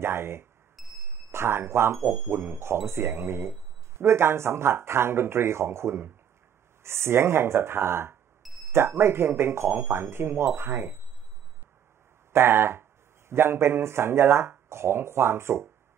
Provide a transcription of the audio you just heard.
ใย ผ่านความอบอุ่นของเสียงนี้ ด้วยการสัมผัสทางดนตรีของคุณ เสียงแห่งศรัทธา จะไม่เพียงเป็นของขวัญที่มอบให้ แต่ ยังเป็นสัญลักษณ์ของความสุข